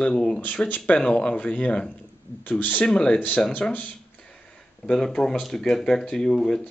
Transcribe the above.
Little switch panel over here to simulate the sensors, but I promise to get back to you with